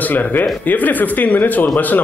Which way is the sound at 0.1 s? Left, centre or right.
Left.